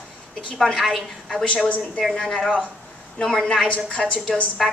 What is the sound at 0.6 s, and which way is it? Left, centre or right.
A woman's voice, centre.